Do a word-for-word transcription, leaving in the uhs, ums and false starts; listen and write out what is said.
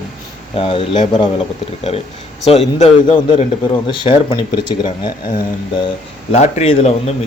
லேபராக வேலை பார்த்துட்டு இருக்காரு. ஸோ இந்த இதை வந்து ரெண்டு பேரும் வந்து ஷேர் பண்ணி பிரிச்சுக்கிறாங்க. இந்த லாட்ரி இதில் வந்து.